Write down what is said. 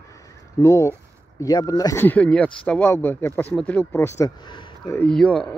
Но я бы на нее не отставал бы. Я посмотрел просто ее.